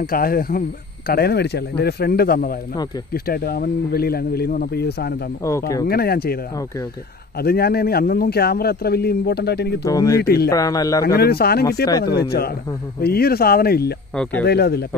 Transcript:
കടയിൽ നിന്ന് മേടിച്ചല്ല, എന്റെ ഒരു ഫ്രണ്ട് തന്നതായിരുന്നു ഗിഫ്റ്റായിട്ട്. അവൻ വെളിയിലാണ്, വെളിയിൽ നിന്ന് വന്നപ്പോൾ ഈ ഒരു സാധനം തന്നു. അങ്ങനെ ഞാൻ ചെയ്തതാണ്. അത് ഞാൻ ഇനി അന്നൊന്നും ക്യാമറ അത്ര വലിയ ഇമ്പോർട്ടന്റ് ആയിട്ട് എനിക്ക് തോന്നിയിട്ടില്ല. അങ്ങനെ ഒരു സാധനം കിട്ടിയപ്പോൾ അതങ്ങ് വെച്ചതാണ്. ഈ ഒരു സാധനം ഇല്ല, അതേലും അതില്ല.